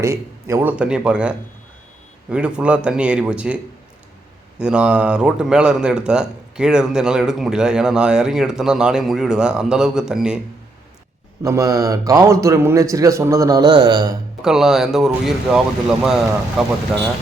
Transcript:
எவ்வளோ தண்ணியை பாருங்கள், வீடு ஃபுல்லாக தண்ணி ஏறி போச்சு. இது நான் ரோட்டு மேலே இருந்து எடுத்தேன், கீழே இருந்து என்னால் எடுக்க முடியல. ஏன்னா நான் இறங்கி எடுத்தேன்னா நானே முழுகிடுவேன், அந்தளவுக்கு தண்ணி. நம்ம காவல்துறை முன்னெச்சரிக்கையாக சொன்னதுனால மக்கள்லாம் எந்த ஒரு உயிருக்கு ஆபத்து இல்லாமல் காப்பாற்றிட்டாங்க.